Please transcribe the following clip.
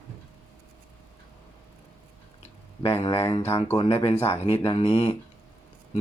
แบ่งแรงทางกลได้เป็น 3 ชนิดดังนี้